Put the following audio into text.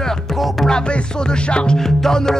Copla vaisseau de charge, donne le